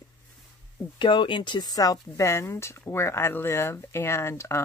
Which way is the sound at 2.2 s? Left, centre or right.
Left.